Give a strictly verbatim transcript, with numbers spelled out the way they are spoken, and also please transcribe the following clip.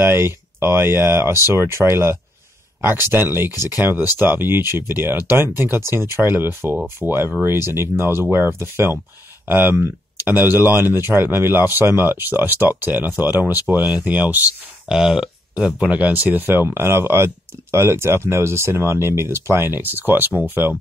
Day I uh, I saw a trailer accidentally because it came up at the start of a YouTube video. I don't think I'd seen the trailer before for whatever reason, even though I was aware of the film. Um, and there was a line in the trailer that made me laugh so much that I stopped it, and I thought I don't want to spoil anything else uh, when I go and see the film. And I've, I I looked it up, and there was a cinema near me that's playing it 'cause it's quite a small film.